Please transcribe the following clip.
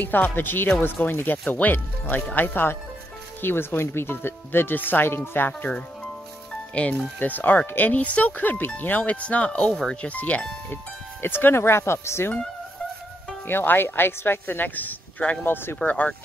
Thought Vegeta was going to get the win. Like, I thought he was going to be the deciding factor in this arc. And he still could be. You know, it's not over just yet. It's going to wrap up soon. You know, I expect the next Dragon Ball Super arc.